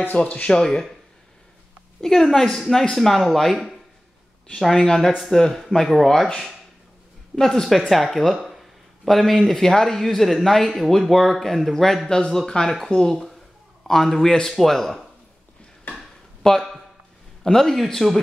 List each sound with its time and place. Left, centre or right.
0.2 s speech: left
0.5 s a woman's voice: centre
2.0 s a woman's voice: centre
15.9 s a sound: centre
17.4 s a woman's voice: centre